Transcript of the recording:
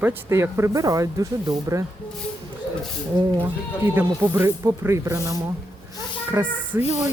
Бачите, як прибирають дуже добре. О, підемо по прибраному. Красиво.